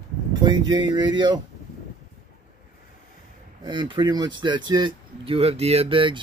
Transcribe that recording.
Plain Jane radio. And pretty much that's it. You do have the airbags.